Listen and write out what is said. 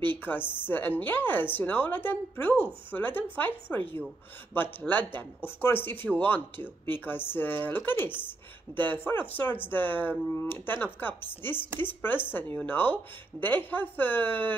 Because, and yes, you know, let them prove, let them fight for you, but let them, of course, if you want to, because look at this, the Four of Swords, the Ten of Cups, this person, you know, they have